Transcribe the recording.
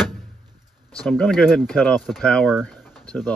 So I'm going to go ahead and cut off the power to the